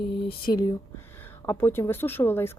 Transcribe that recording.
сіллю, а потім висушувала і